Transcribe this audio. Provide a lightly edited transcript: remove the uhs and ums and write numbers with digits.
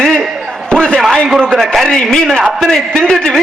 புருஷன் வாங்கி கொடுக்கிற கறி மீன் அத்தனை தின்றுட்டு.